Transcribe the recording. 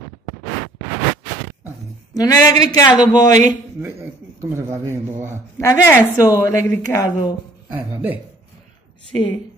Non era cliccato poi. Come si fa bene? Adesso l'hai cliccato. Vabbè. Sì.